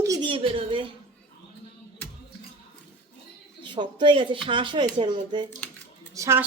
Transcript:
কি দিয়ে বেরোবে? শক্ত হয়ে গেছে, শ্বাস হয়েছে এর মধ্যে। শ্বাস।